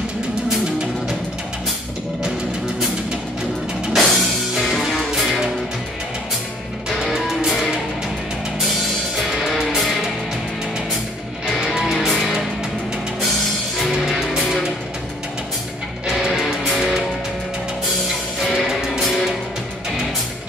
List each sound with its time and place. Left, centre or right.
3.9 s music: centre
6.9 s music: centre
9.6 s music: centre
11.8 s music: centre
14.2 s music: centre
16.1 s music: centre
18.7 s music: centre